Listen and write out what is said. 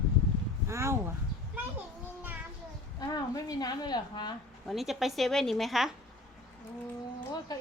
อ้าว ไม่เห็นมีน้ำเลย อ้าวไม่มีน้ำเลยเหรอคะ วันนี้จะไปเซเว่นอีกไหมคะ โอ้ก็